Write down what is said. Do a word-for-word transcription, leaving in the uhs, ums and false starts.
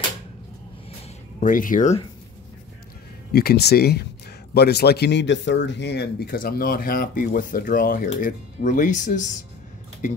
Right here, you can see, but it's like you need the third hand because I'm not happy with the draw here. It releases.